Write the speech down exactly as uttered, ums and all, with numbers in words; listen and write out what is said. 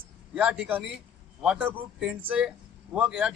या ठिकाणी वॉटरप्रूफ टेंटचे व या.